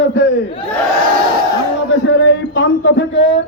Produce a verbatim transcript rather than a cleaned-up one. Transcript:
বাংলাদেশের এই প্রান্ত থেকে।